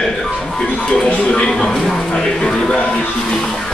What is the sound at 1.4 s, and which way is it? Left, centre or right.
Speech, left.